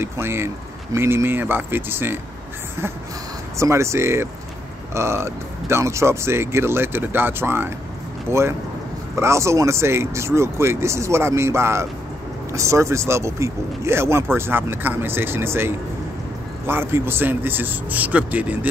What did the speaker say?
Playing Many Men by 50 Cent. Somebody said, Donald Trump said, get elected or die trying. Boy. But I also want to say, just real quick, this is what I mean by surface level people. You had one person hop in the comment section and say, a lot of people saying this is scripted and